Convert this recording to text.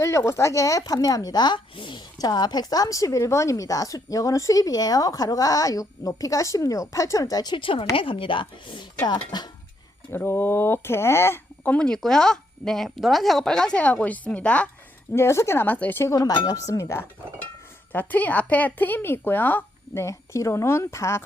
빼려고 싸게 판매합니다. 자, 131번입니다. 이거는 수입이에요. 가로가 6, 높이가 16, 8,000원짜리 7,000원에 갑니다. 자, 요렇게 꽃무늬 있고요. 네, 노란색하고 빨간색하고 있습니다. 이제 6개 남았어요. 재고는 많이 없습니다. 자, 트임 앞에 트임이 있고요. 네, 뒤로는 다.